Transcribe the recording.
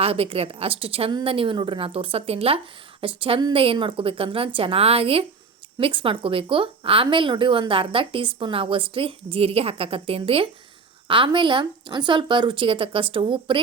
ಆಗ್ಬೇಕ್ರಿ ಅದು. ಅಷ್ಟು ಚಂದ ನೀವು ನೋಡ್ರಿ, ನಾ ತೋರ್ಸತ್ತೀನಿಲ್ಲ, ಅಷ್ಟು ಚಂದ ಏನು ಮಾಡ್ಕೋಬೇಕಂದ್ರೆ ಚೆನ್ನಾಗಿ ಮಿಕ್ಸ್ ಮಾಡ್ಕೋಬೇಕು. ಆಮೇಲೆ ನೋಡ್ರಿ, ಒಂದು ಅರ್ಧ ಟೀ ಸ್ಪೂನ್ ಆಗುವಷ್ಟು ರೀ ಜೀರಿಗೆ ಹಾಕಾಕತ್ತೀನಿ ರೀ. ಆಮೇಲೆ ಒಂದು ಸ್ವಲ್ಪ ರುಚಿಗೆ ತಕ್ಕಷ್ಟು ಉಪ್ಪು ರೀ.